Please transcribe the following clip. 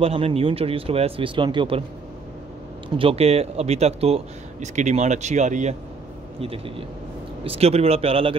बार हमने new introduce करवाया Swiss lawn के ऊपर, जो कि अभी तक तो इसकी डिमांड अच्छी आ रही है। ये देख लीजिए, इसके ऊपर बड़ा प्यारा लग।